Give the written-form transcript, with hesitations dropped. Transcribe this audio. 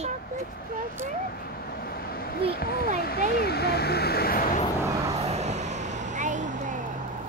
We oh, I bet your I bet.